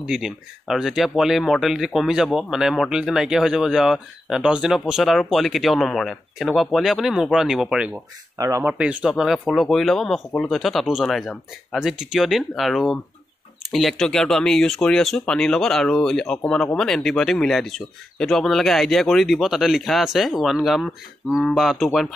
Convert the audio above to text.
দি দিম। আৰু যেতিয়া পোৱালিৰ মৰ্টেলিটি কমি যাব, মানে মৰ্টেলিটি নাইকিয়া হৈ যাব যে 10 দিনৰ পাছত আৰু পোৱালি কেতিয়াও নমৰে, সেনেকুৱা পোৱালি আপুনি মোৰ পৰা নিব পাৰিব। আৰু আমাৰ পেজটো আপোনালোকে ফ'ল' কৰি ল'ব, মই সকলো তথ্য তাতো জনাই যাম। আজি তৃতীয় দিন আৰু ইলেক্ট্ৰকেয়াৰটো আমি ইউজ কৰি আছোঁ পানীৰ লগত আৰু অকণমান অকণমান এণ্টিবায়'টিক মিলাই দিছোঁ। এইটো আপোনালোকে আইডিয়া কৰি দিব, তাতে লিখা আছে 1 গ্ৰাম বা 2.